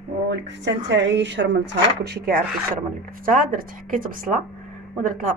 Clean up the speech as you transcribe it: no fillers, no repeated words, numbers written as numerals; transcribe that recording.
والكفته نتاعي شرملتها، كلشي كيعرف يشرمل الكفتة. درت حكيت بصله ودرت لها.